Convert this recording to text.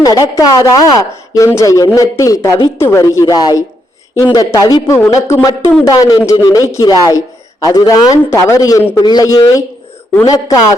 நடக்காதா என்ற எண்ணத்தில் தவித்து வருகிறாய். இந்த தவிப்பு உனக்கு மட்டும்தான் என்று நினைக்கிறாய். அதுதான் தவறு என் பிள்ளையே. உனக்காக.